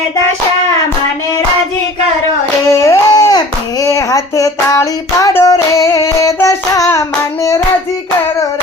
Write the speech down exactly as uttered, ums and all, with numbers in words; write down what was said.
દશા મને રાજી કરો રે. બે હાથે તાળી પાડો રે, દશા મને રાજી કરો.